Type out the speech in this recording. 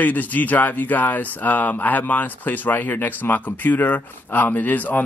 This G drive, you guys. I have mine placed right here next to my computer. It is on